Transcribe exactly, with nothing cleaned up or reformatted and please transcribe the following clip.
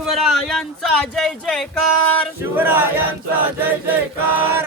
शिवरायांचा जय जयकार. शिवरायांचा जय जयकार.